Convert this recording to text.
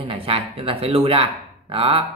Này sai, chúng ta phải lui ra. Đó.